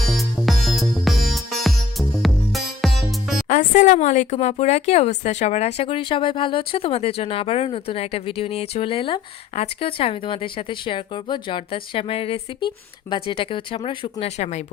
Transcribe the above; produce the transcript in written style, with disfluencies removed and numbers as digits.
আসসালামু আলাইকুম আপুরা, কি অবস্থা সবার? আশা করি সবাই ভালো আছো। তোমাদের জন্য আবারও নতুন একটা ভিডিও নিয়ে চলে এলাম। আজকে হচ্ছে আমি তোমাদের সাথে শেয়ার করব জর্দা সেমাইয়ের রেসিপি, বা যেটাকে হচ্ছে আমরা শুকনা সেমাই।